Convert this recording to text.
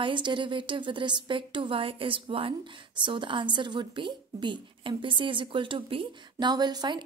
Y's derivative with respect to y is 1, so the answer would be B. MPC is equal to B. Now we'll find